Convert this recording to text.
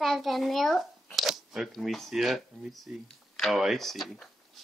Of the milk. Oh, can we see it? Let me see. Oh, I see.